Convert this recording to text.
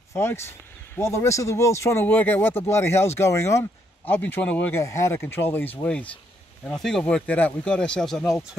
Folks, while the rest of the world's trying to work out what the bloody hell's going on, I've been trying to work out how to control these weeds. And I think I've worked that out. We've got ourselves an old